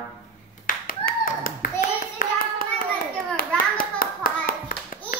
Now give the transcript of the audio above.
Ladies and gentlemen, let's give a round of applause.